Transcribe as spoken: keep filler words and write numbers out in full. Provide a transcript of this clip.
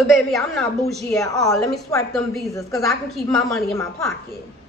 But baby, I'm not bougie at all. Let me swipe them visas because I can keep my money in my pocket.